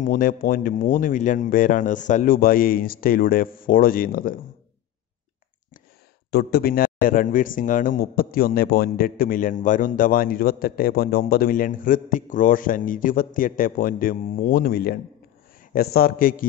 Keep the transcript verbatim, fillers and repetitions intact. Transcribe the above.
മൂന്ന് പോയിൻറ്റ് മൂന്ന് മില്യൺ പേരാണ് സല്ലുബായിയെ ഇൻസ്റ്റയിലൂടെ ഫോളോ ചെയ്യുന്നത്. തൊട്ടു പിന്നാലെ രൺവീർ സിംഗാണ് മുപ്പത്തി ഒന്ന് പോയിൻറ്റ് എട്ട് മില്യൺ, വരുൺ ധവാൻ ഇരുപത്തെട്ട് പോയിൻറ്റ് ഒമ്പത് മില്യൺ, ഹൃത്തിക് റോഷൻ ഇരുപത്തിയെട്ട് പോയിൻറ്റ് മൂന്ന് million, S R കെക്ക്.